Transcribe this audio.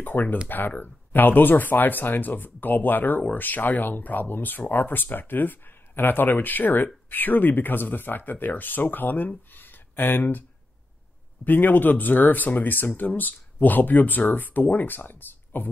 According to the pattern. Now, those are 5 signs of gallbladder or Shaoyang problems from our perspective, and I thought I would share it purely because of the fact that they are so common, and being able to observe some of these symptoms will help you observe the warning signs of